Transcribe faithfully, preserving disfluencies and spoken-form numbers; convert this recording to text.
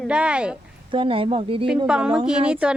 ได้ ตัวไหนบอกดีๆ ปิงปองเมื่อกี้นี้ตัว